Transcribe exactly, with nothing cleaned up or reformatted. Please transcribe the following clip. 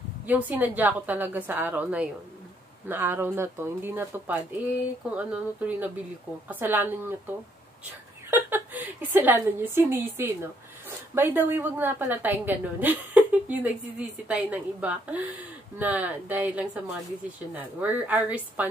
Yung sinadya ko talaga sa araw na yun, na araw na to, hindi natupad. Eh, kung ano-ano tuloy nabili ko. Kasalanan nyo to. Kasalanan nyo, sinisi, no? By the way, wag na pala tayong ganun. Yung nagsisisi tayo ng iba na dahil lang sa mga desisyon natin. We're are responsible.